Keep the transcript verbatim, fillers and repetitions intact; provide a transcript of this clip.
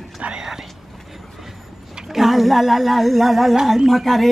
Dale, dale. La, la, la, la, la, la, la, Macarena.